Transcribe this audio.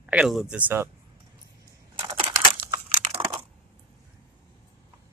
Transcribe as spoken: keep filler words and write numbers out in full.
I gotta look this up.